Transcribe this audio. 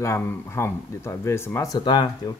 Làm hỏng điện thoại Vsmart Star. Thì.